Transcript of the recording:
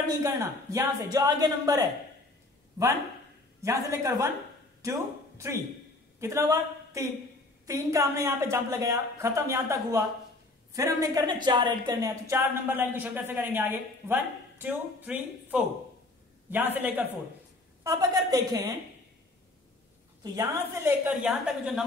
नहीं करना, यहां से जो आगे नंबर है 1, यहां से लेकर 1 2 3, कितना हुआ 3, 3 का हमने यहां पे जंप लगाया, खत्म यहां तक हुआ। फिर हमने करना 4 ऐड करने हैं, तो 4 नंबर लाइन को शो कैसे करेंगे आगे 1 2 3 4, यहां से लेकर 4। अब अगर देखें तो यहां से लेकर यहां तक जो